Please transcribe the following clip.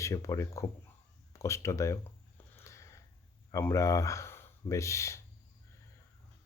এসে পড়ে খুব কষ্টদায়ক। আমরা বেশ।